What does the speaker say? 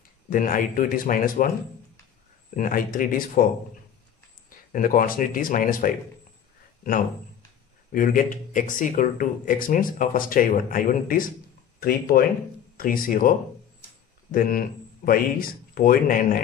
Then I2 it is minus 1, then I3 it is 4, then the constant it is minus 5. Now we will get x equal to, x means our first I1, I1 it is 3.30, then y is 0.99.